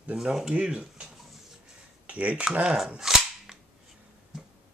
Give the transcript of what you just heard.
Then don't use it. TH9.